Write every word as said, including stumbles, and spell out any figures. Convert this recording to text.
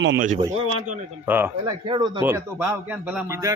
નથી ભાઈ. કોઈ વાંધો નહીં. હા. પેલા ખેડૂતો બોલ. કે તું ભાવ કેમ ભલા માણસ.